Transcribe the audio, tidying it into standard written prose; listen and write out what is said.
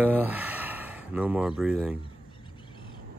No more breathing.